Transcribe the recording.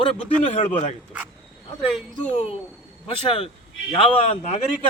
ಅವರೇ ಬುದ್ಧಿನೂ ಹೇಳ್ಬೋದಾಗಿತ್ತು. ಆದರೆ ಇದು ಬಹುಶಃ ಯಾವ ನಾಗರಿಕ.